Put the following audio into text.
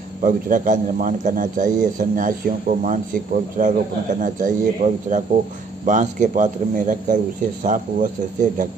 पवित्रा का निर्माण करना चाहिए। सन्यासियों को मानसिक पवित्रारोपण करना चाहिए। पवित्रा को बांस के पात्र में रखकर उसे साफ वस्त्र से ढक।